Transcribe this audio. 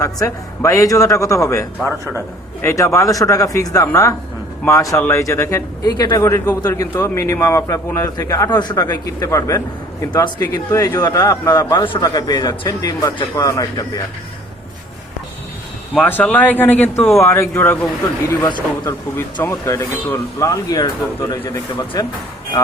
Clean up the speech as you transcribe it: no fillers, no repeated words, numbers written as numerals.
থাকছে। ভাই, এই জোড়াটা কত হবে? 1200 টাকা। এটা 1200 টাকা ফিক্স দাম না? মাশাআল্লাহ, এই যে দেখেন, এই ক্যাটাগরির কবুতর কিন্তু মিনিমাম আপনার 1500 থেকে 1800 টাকায় কিনতে পারবেন, কিন্তু আজকে কিন্তু এই জোড়াটা আপনারা 1200 টাকায় পেয়ে যাচ্ছেন, ডিম বাচ্চা করানো একটা পেয়ার। মাশাআল্লাহ, এখানে কিন্তু আরেক জোড়া কবুতর, গিরিবাজ কবুতর, খুবই চমৎকার। এটা কিন্তু লাল গিয়ারের কবুতর, এই যে দেখতে পাচ্ছেন।